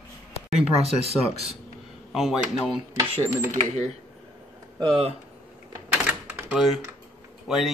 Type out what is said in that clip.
Waiting process sucks. I'm waiting on your shipment to get here. Blue. Waiting.